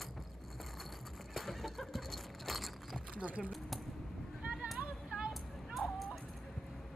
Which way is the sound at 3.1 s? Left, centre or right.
Right.